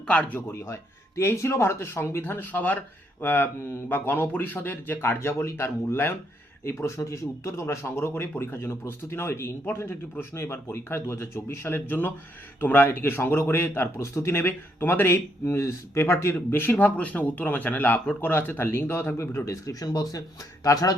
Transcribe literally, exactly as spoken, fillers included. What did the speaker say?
কার্যকরী হয়। তো এই ছিল ভারতের সংবিধান সভার বা গণপরিষদের যে কার্যাবলী তার মূল্যায়ন। এই প্রশ্নটির উত্তর তোমরা সংগ্রহ করে পরীক্ষার জন্য প্রস্তুতি নাও। এটি ইম্পর্টেন্ট একটি প্রশ্ন এবার পরীক্ষায় দু হাজার চব্বিশ সালের জন্য। তোমরা এটিকে সংগ্রহ করে তার প্রস্তুতি নেবে। তোমাদের এই পেপারটির বেশিরভাগ প্রশ্নের উত্তর আমার চ্যানেলে আপলোড করা আছে, তার লিঙ্ক দেওয়া থাকবে ভিডিও ডেসক্রিপশন বক্সে। তাছাড়া।